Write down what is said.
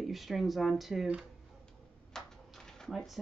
Your strings on too. Might